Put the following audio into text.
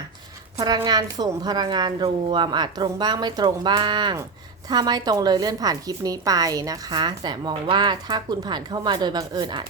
พลังงานสุ่มพลังงานรวมอาจตรงบ้างไม่ตรงบ้าง ถ้าไม่ตรงเลยเลื่อนผ่านคลิปนี้ไปนะคะ แต่มองว่าถ้าคุณผ่านเข้ามาโดยบังเอิญอาจ